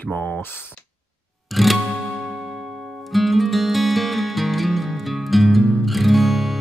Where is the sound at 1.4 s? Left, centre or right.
Centre.